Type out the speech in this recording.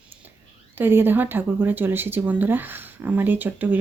তো এদিকে দেখো ঠাকুর ঘরে চলে এসেছি বন্ধুরা। আমার এই ছোট্ট।